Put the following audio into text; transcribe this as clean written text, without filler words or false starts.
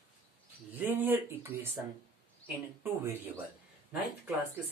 Linear equation in two variable. Ninth class के।